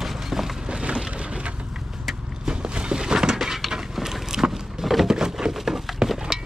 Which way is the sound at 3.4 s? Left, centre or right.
Centre.